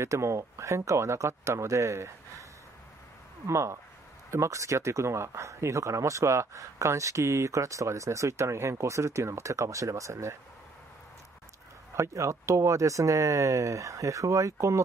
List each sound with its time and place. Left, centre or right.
0.0 s speech: right
3.4 s speech: right
12.0 s speech: right